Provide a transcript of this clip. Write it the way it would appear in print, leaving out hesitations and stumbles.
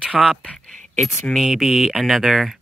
Top, it's maybe another